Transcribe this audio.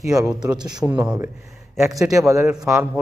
কী হবে? উত্তর হচ্ছে শূন্য হবে। একচেটিয়া বাজারের ফার্ম।